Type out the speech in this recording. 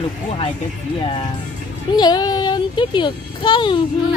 Lus kub hais cov txiv. Twb tsis koj.